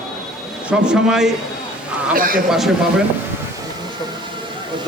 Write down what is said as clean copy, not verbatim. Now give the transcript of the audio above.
সব সময় আমাকে পাশে পাবেন।